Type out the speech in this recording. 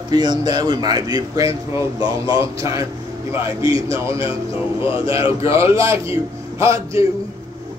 Feeling that we might be friends for a long, long time. You might be known as that a girl like you, I do.